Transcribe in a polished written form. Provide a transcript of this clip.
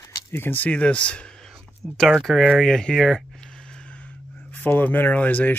You can see this darker area here full of mineralization.